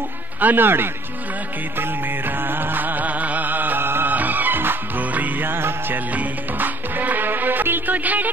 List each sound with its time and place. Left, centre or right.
0.4 s a man's voice: right
1.8 s music: right
4.1 s music: right
5.4 s music: right
6.1 s music: right